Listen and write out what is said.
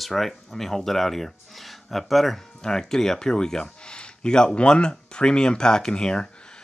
Right? Let me hold it out here. Better? All right, giddy up. Here we go. You got one premium pack in here.